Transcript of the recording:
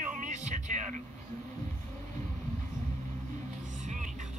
を見せてやる。住みか。